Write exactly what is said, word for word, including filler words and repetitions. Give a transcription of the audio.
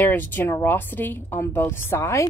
There is generosity on both sides.